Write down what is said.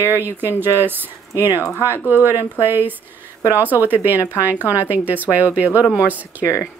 You can just, you know, hot glue it in place. But also with it being a pine cone, I think this way will be a little more secure.